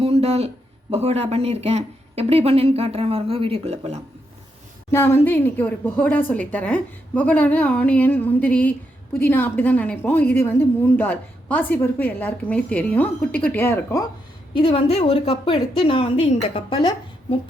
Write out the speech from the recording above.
மூணு டால் பகோடா பண்ணியிருக்கேன். எப்படி பண்ணேன்னு காட்டுறேன் பாருங்க, வீடியோக்குள்ளே போகலாம். நான் வந்து இன்றைக்கி ஒரு பகோடா சொல்லித்தரேன். பகோடானா ஆனியன், முந்திரி, புதினா அப்படி தான் நினைப்போம். இது வந்து மூணு டால் பாசிப்பருப்பு எல்லாருக்குமே தெரியும், குட்டி குட்டியாக இருக்கும். இது வந்து ஒரு கப்பு எடுத்து நான் வந்து இந்த கப்பில்